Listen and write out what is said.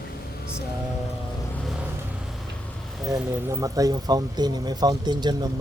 Sa ayan eh, namatay yung fountain eh. May fountain dyan.